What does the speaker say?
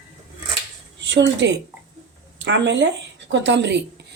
ಶುಂಠಿ, ಆಮೇಲೆ ಕೊತ್ತಂಬರಿ.